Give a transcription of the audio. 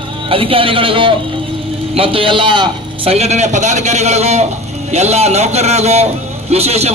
ಅಧಿಕಾರಿಗಳಿಗೂ ಮತ್ತು ಎಲ್ಲ ಸಂಘಟನೆ ಪದಾಧಿಕಾರಿಗಳಿಗೂ, ಎಲ್ಲ ನೌಕರರಿಗೂ ವಿಶೇಷ.